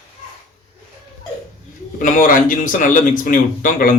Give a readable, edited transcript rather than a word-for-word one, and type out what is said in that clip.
இப்போ நம்ம ஒரு 5 நிமிஷம் நல்லா மிக்ஸ் பண்ணி விட்டோம், கலந்து.